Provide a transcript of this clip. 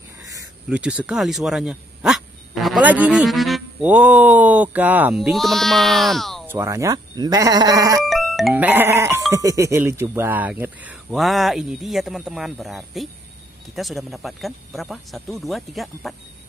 Lucu sekali suaranya. Ah, apalagi nih? Oh, kambing teman-teman. Suaranya mbek, mbek. Lucu banget. Wah, ini dia teman-teman. Berarti kita sudah mendapatkan berapa? 1, 2, 3, 4.